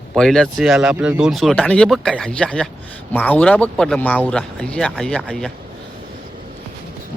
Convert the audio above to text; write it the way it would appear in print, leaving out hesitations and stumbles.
पहिल्याच याला आपल्याला दोन सुरट. आणि हे बघ काय, अय्या अय्या, मावरा बघ पडला मावरा. अय्या अय्या अय्या.